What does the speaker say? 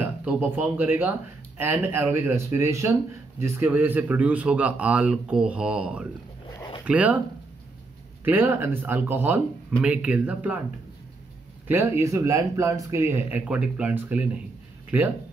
तो परफॉर्म करेगा anaerobic respiration, जिसके वजह से प्रोड्यूस होगा alcohol. Clear? Clear? And this alcohol may kill the plant. Clear? ये सिर्फ लैंड प्लांट्स के लिए है, एक्वाटिक प्लांट्स के लिए नहीं। क्लियर?